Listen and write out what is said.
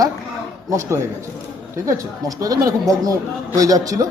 নষ্ট হয়ে গেছে, ঠিক আছে, নষ্ট হয়ে গেছে মানে খুব ভগ্ন হয়ে যাচ্ছিল।